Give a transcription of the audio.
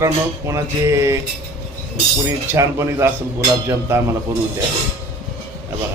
मित्रांनो, कोणाचे कोणी छान बनवत असेल गुलाबजाम तर आम्हाला बनवून द्या. हे बघा.